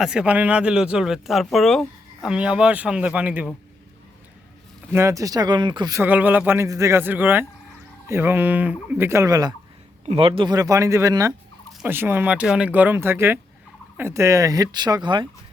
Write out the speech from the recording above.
আজকে পানি না দিলেও চলবে, তারপরেও আমি আবার সন্ধ্যায় পানি দেব। আপনারা চেষ্টা করবেন খুব সকালবেলা পানি দিতে গাছের গোড়ায় এবং বিকালবেলা। ভর দুপুরে পানি দেবেন না, ওই সময় মাটি অনেক গরম থাকে, এতে হিট শক হয়।